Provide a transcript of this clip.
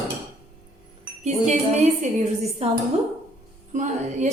Biz gezmeyi seviyoruz İstanbul'u. Ama.